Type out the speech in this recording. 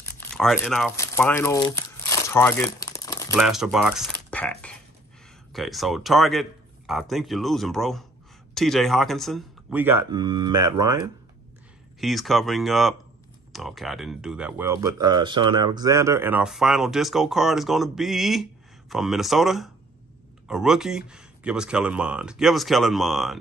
All right, and our final Target blaster box pack. Okay, so Target, I think you're losing, bro. TJ Hockenson. We got Matt Ryan. He's covering up. Okay, I didn't do that well, but Shaun Alexander. And our final disco card is going to be from Minnesota, a rookie. Give us Kellen Mond. Give us Kellen Mond.